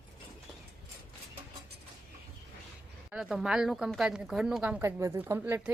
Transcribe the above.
હાલો તો માલનું કામકાજ ને ઘરનું કામકાજ બધું કમ્પ્લીટ થઈ.